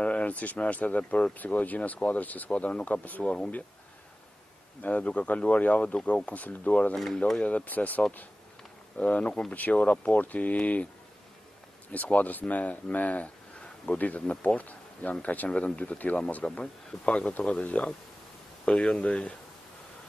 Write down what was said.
E rëndësishme është edhe për psikologjinë e skuadrës që skuadra nuk ka pësuar humbje. Edhe duke kaluar javët, duke u konsoliduar edhe në lojë, edhe pse sot nuk më pëlqeu raporti i skuadrës me goditjet në portë, ka qenë vetëm dy të tilla, mos gaboj. Pak në topat e gjatë, por jo ndonjë.